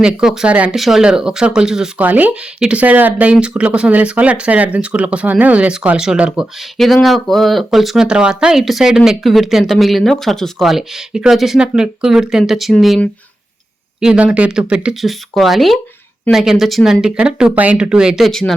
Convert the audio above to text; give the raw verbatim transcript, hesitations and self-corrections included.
Neck ఒకసారి అంటే shoulder ఒకసారి కొలిచి చూసుకోవాలి. ఇటు సైడ్ అర్ధ ఇంచు కుట్ల కోసం వదిలేసుకోవాలి, అటు సైడ్ అర్ధ ఇంచు కుట్ల కోసం అనేది వదిలేసుకోవాలి షోల్డర్కు. ఈ విధంగా కొలుచుకున్న తర్వాత ఇటు side neck width ఎంత మిగిలిందో ఒకసారి చూసుకోవాలి. ఇక్కడ వచ్చేసి నాకు నెక్ విడ్త్ ఎంత వచ్చింది, ఈ విధంగా టేప్తో పెట్టి చూసుకోవాలి. నాకు ఎంత వచ్చిందంటే ఇక్కడ two point two అయితే వచ్చింది.